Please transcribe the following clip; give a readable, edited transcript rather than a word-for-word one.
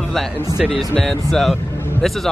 That in cities, man. So this is